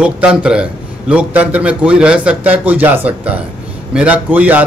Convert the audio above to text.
लोकतंत्र है, लोकतंत्र में कोई रह सकता है, कोई जा सकता है। मेरा कोई।